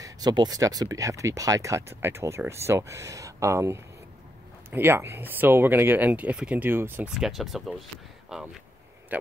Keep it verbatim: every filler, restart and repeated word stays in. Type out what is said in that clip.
So both steps would be, have to be pie cut, I told her. So, um, yeah, so we're gonna get, and if we can do some SketchUps of those, um, that